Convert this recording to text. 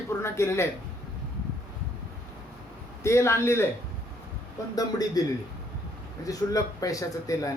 पूर्ण केलेले आहे. तेल आणलेलं आहे पण दमडी दिलेली, म्हणजे शुल्लक पैशाचं तेल.